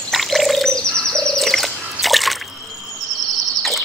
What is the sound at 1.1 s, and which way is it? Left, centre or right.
Water, centre.